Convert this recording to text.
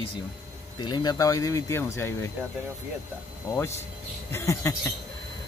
Tilín ya estaba ahí divirtiéndose ahí, ve. Ya ha tenido fiesta. Oye.